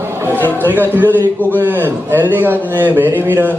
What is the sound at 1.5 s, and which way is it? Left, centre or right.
Speech, right.